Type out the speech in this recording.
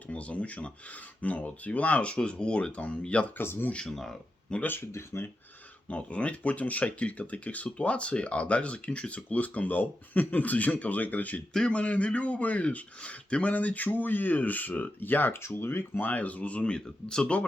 Вона замучена. Ну, от, і вона щось говорить там: "Я така змучена". Ну, ляж віддихни. Ну, от, розумієте, потім ще кілька таких ситуацій, а далі закінчується, коли скандал. То жінка вже кричить: "Ти мене не любиш, ти мене не чуєш". Як чоловік має зрозуміти? Це добре.